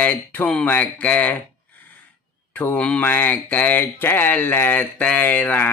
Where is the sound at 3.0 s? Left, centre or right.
Left.